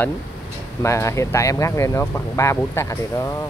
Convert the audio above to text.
Mà hiện tại em gác lên nó khoảng 3-4 tạ thì nó.